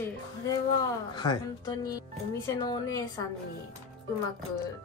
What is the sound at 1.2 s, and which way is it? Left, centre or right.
Speech, centre.